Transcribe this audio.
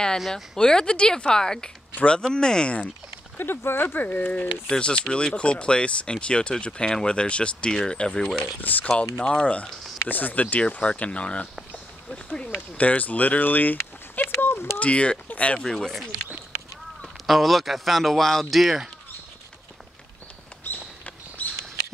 We're at the deer park. Brother man. Look at the burbers. There's this really cool place in Kyoto, Japan where there's just deer everywhere. It's called Nara. This is the deer park in Nara. Which pretty much is There's literally deer everywhere. Oh look, I found a wild deer.